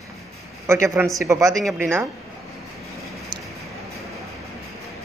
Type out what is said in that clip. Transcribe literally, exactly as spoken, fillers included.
Okay friends, இப்போ பார்த்தீங்க அப்படின்னா.